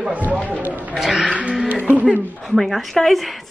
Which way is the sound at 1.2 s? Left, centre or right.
Right.